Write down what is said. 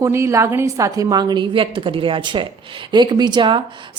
લોકોની લાગણી સાથે માંગણી વ્યક્ત કરી રહ્યા છે. એકબીજા.